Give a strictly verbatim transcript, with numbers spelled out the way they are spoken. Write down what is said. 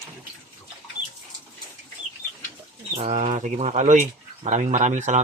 Ah, sige mga kaloy, maraming maraming salamat.